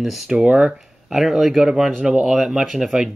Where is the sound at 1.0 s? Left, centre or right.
Centre.